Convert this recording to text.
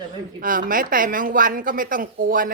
แม้แต่แมงวันก็ไม่ต้องกลัวนะ